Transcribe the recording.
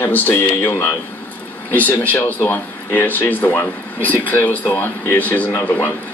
Happens to you, you'll know. You said Michelle was the one. Yeah, she's the one. You said Claire was the one. Yeah, she's another one.